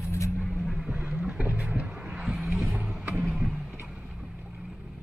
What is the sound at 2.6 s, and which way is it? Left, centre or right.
Vehicle, right.